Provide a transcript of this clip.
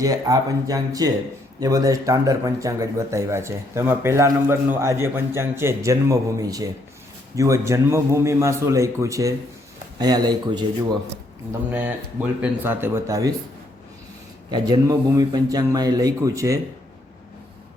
જે આ પંચાંગ છે એ બધા સ્ટાન્ડર્ડ પંચાંગ જ બતાવ્યા છે. તો એમાં પહેલા નંબરનું આ જે પંચાંગ છે જન્મભૂમિ છે. જુઓ, જન્મભૂમિમાં શું લખ્યું છે? અહીંયા લખ્યું છે, જુઓ, હું તમને બોલપેન સાથે બતાવીશ કે આ જન્મભૂમિ પંચાંગમાં એ લખ્યું છે.